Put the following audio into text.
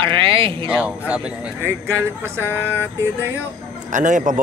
Aray, Oh, sabi na eh. Eh, galing pa sa Tidayo. Ano yan,